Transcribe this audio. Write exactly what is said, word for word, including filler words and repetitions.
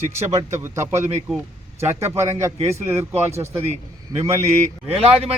శిక్ష పడత తప్పదు మీకు. చట్టపరంగా కేసులు ఎదుర్కోవాల్సి వస్తుంది. మిమ్మల్ని వేలాది మంది.